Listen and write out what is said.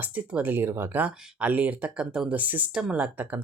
ಅಸ್ತಿತ್ವದಲ್ಲಿರುವಾಗ ಅಲ್ಲಿ ಇರ್ತಕ್ಕಂಥ ಒಂದು ಸಿಸ್ಟಮಲ್ಲಿ ಆಗ್ತಕ್ಕಂಥ.